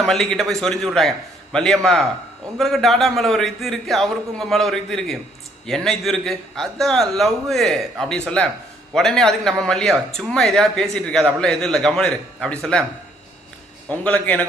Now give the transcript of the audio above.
மல்லி கிட்ட போய் சொரிஞ்சு விட்றாங்க. மல்லியம்மா உங்களுக்கு டாடா மேலே ஒரு இது இருக்கு, அவருக்கு உங்க மேலே ஒரு இது இருக்கு. என்ன இது இருக்கு? அதான் லவ் அப்படின்னு சொல்ல உடனே அதுக்கு நம்ம மல்லியா சும்மா எதையாவது பேசிட்டு இருக்காது, அப்படிலாம் எதுவும் இல்லை, கவனிரு அப்படி சொல்ல, உங்களுக்கு எனக்கு.